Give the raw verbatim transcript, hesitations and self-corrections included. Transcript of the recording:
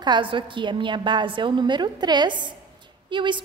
Caso aqui, a minha base é o número três e o